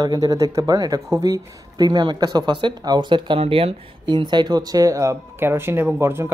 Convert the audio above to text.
কিন্তু এটা দেখতে পারেন, এটা খুবই প্রিমিয়াম একটা sofa set. Outside Canadian, inside হচ্ছে কেরোসিন এবং গর্জন।